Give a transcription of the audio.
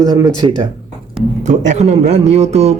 উদাহরণ হচ্ছে এটা। তো এখন আমরা নিয়ত